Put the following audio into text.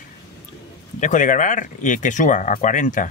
Dejo de grabar y que suba a 40.